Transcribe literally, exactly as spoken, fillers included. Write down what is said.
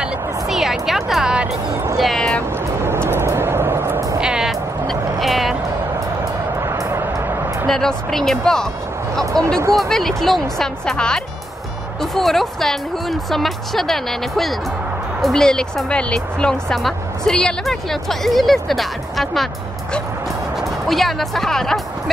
Lite sega där i eh, eh, eh, när de springer bak. Om du går väldigt långsamt så här, då får du ofta en hund som matchar den energin och blir liksom väldigt långsamma. Så det gäller verkligen att ta i lite där. Att man och gärna så här.